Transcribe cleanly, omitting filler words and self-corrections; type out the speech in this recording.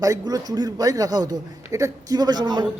বাইকগুলো চুরির বাইক রাখা হতো, এটা কীভাবে সম্ভব?